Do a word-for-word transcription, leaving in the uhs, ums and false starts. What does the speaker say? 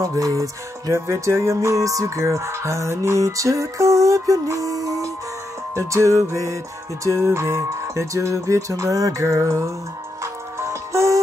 Always, every day I miss you, girl. I need your company. Do it, do it, do it to my girl.